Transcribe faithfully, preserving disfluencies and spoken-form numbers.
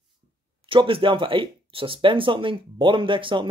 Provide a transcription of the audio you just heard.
Drop this down for eight, suspend something, bottom deck something.